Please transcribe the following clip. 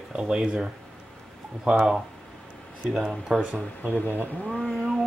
A laser. Wow. See that in person. Look at that.